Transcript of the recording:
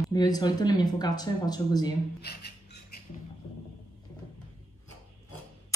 Io di solito le mie focacce le faccio così.